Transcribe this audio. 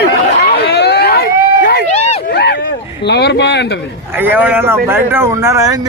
Lover boy అంటది. ఎవడన్నా బయట ఉన్నారా ఏంది?